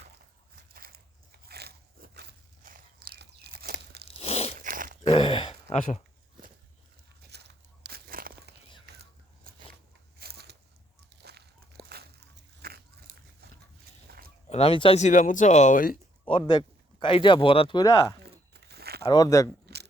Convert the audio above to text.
আসো। আর আমি চাইছিলাম বুঝছো, ওই অর্ধেক কাইটা ভরাট কইরা আর অর্ধেক।